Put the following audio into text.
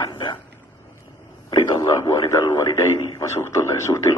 Anda. Ridallah wa ridal walidaini wa suhtul.